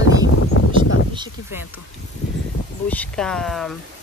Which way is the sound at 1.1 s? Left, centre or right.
Centre.